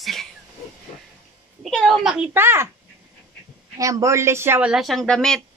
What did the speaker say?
Hindi ka naman makita. Ayan, borless siya. Wala siyang damit.